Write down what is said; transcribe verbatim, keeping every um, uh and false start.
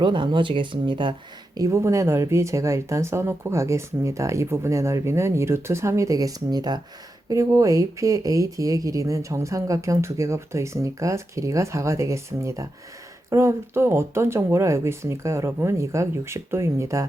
나누어지겠습니다. 이 부분의 넓이 제가 일단 써놓고 가겠습니다. 이 부분의 넓이는 이 루트 삼이 되겠습니다. 그리고 에이피, 에이디의 길이는 정삼각형 두 개가 붙어 있으니까 길이가 사가 되겠습니다. 그럼 또 어떤 정보를 알고 있습니까, 여러분? 이각 육십 도입니다.